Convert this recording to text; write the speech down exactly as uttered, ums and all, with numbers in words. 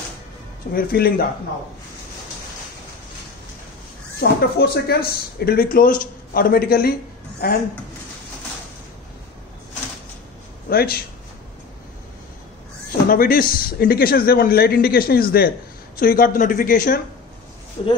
So we are feeling that now. So after four seconds it will be closed automatically, and right. So now it is indication is there, one light indication is there. So you got the notification. So just